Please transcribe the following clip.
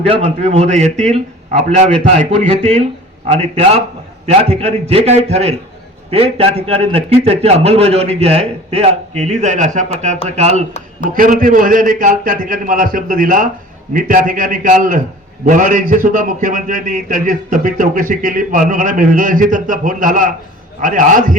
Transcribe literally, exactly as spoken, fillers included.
उद्या मंत्री महोदय येतील, आपल्या व्यथा ऐकून घेतील आणि त्या त्या ठिकाणी जे काही ठरेल ते त्या ठिकाणी नक्कीच त्याची अंमलबजावणी जी आहे ते केली जाईल, अशा प्रकारचं काल मुख्यमंत्री महोदयांनी काल त्या ठिकाणी मला शब्द दिला. मी त्या ठिकाणी काल बोराडेंशी सुद्धा मुख्यमंत्र्यांनी त्यांची तब्येत चौकशी केली, पांडुरंग मिरगळांशी त्यांचा फोन झाला आणि आज ही.